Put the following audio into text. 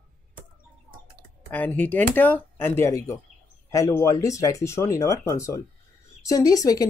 And hit enter, and there you go. Hello world is rightly shown in our console. So in this way you can